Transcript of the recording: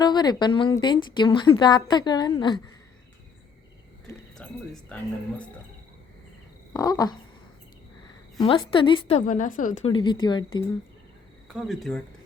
बरोबर आहे, पण मग त्यांची किंमत आता कळेल ना. चांगलं दिसतं अंगण मस्त. हो का? मस्त दिसतं, पण असं थोडी भीती वाटते मग. का भीती वाटते?